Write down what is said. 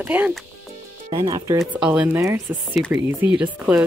The pan. Then after it's all in there, it's super easy. You just close.